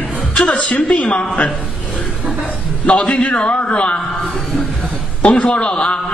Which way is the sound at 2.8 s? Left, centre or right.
Left.